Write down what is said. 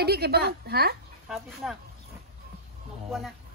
Di kay ba ha? Kapit na. Magkuha na.